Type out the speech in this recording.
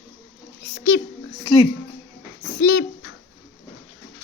Skip. Slip. Slip.